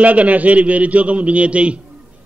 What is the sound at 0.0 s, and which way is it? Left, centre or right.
A man's voice, right.